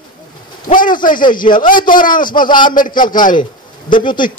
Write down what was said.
ؤرِیَس ٲسۍ أسۍ جیل۔ أتھۍ دورانَس منٛز آو میڈیکل کالج۔ دٔپِو تُہۍ۔